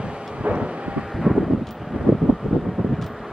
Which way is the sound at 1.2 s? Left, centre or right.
Centre.